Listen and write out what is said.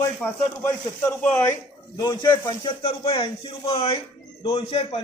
65 रुपये, 70 रुपये, 275 रुपये, 80 रुपये, 200.